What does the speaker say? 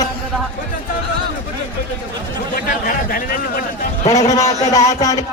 गड क्रमांक 10चा.